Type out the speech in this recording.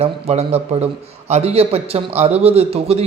வழங்கப்படும். அதிகபட்சம் 60 தொகுதி.